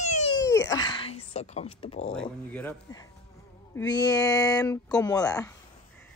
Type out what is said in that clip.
Ay, so comfortable. Like when you get up. Bien cómoda.